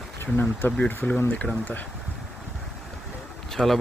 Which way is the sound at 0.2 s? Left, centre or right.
Left.